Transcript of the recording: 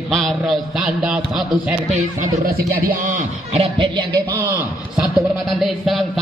Rosanda satu servis, satu resipnya dia. Ada Bediang Kepa, satu permatan diserang.